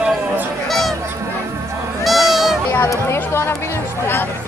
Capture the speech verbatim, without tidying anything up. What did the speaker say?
Јадат нешто, она вилјушки јадат.